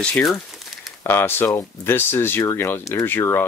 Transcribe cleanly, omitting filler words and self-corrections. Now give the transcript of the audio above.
Here. So this is your, you know, there's your